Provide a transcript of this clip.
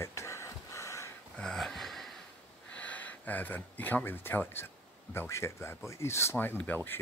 Then you can't really tell it's bell-shaped there, but it's slightly bell-shaped.